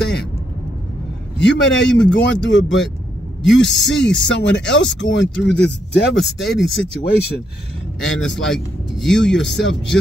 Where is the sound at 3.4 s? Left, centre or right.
Left.